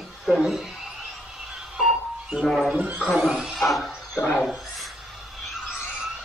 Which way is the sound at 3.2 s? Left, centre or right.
Centre.